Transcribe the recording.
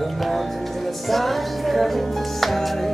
The mountains and the sun coming to sight.